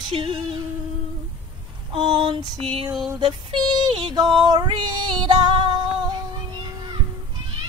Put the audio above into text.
You until they figure it out.